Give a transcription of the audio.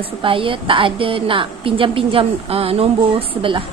Supaya tak ada nak pinjam-pinjam nombor sebelah.